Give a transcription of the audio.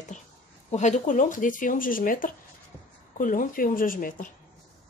وهادو كلهم خديت فيهم 2 متر، كلهم فيهم 2 متر.